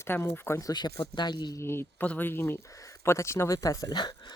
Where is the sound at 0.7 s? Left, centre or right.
Left.